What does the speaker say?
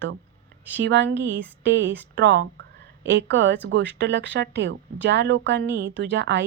Shivangi, stay strong. एकच गोष्ट लक्षात ठेव, ज्या लोकांनी तुझ्या आई.